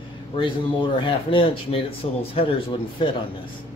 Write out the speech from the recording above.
Raising the motor a half an inch made it so those headers wouldn't fit on this.